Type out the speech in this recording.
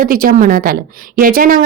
तिच्या मनात आलं. याच्या.